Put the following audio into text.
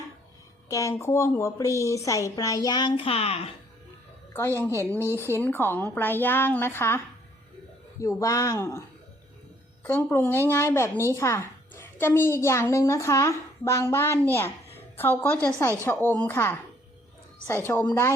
แกงคั่วหัวปลีใส่ปลาย่างค่ะ ก็ยังเห็นมีชิ้นของปลาย่างนะคะ อยู่บ้าง เครื่องปรุงง่ายๆแบบนี้ค่ะ จะมีอีกอย่างหนึ่งนะคะ บางบ้านเนี่ยเขาก็จะใส่ชะอมค่ะ ใส่ชะอมได้